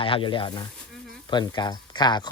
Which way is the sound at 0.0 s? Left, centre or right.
Centre.